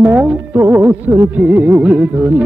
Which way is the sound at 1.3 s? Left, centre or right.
Right.